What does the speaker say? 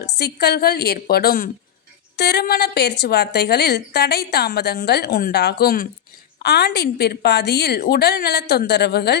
சிக்கல்கள் ஏற்படும். திருமண பேச்சுவார்த்தைகளில் தடை தாமதங்கள் உண்டாகும். ஆண்டின் பிற்பாதியில் உடல் நல தொந்தரவுகள்.